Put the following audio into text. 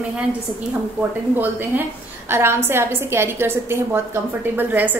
में है, जिसे कि हम कॉटन बोलते हैं। आराम से आप इसे कैरी कर सकते हैं, बहुत कंफर्टेबल रह सकते।